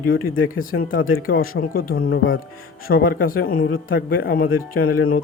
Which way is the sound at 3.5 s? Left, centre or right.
Left.